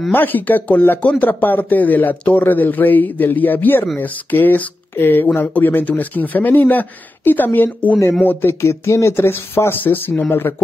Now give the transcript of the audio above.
Mágica con la contraparte de la Torre del Rey del día viernes, que es obviamente una skin femenina y también un emote que tiene tres fases, si no mal recuerdo.